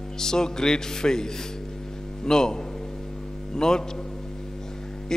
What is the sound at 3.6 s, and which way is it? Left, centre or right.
Speech, centre.